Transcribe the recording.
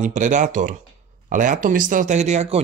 Predátor. Ale já to myslel tehdy jako.